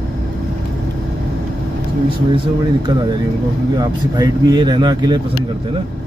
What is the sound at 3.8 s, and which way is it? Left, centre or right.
Speech, centre.